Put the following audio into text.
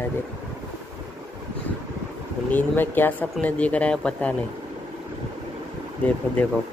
देखो नींद में क्या सपने देख रहा है पता नहीं। देखो देखो।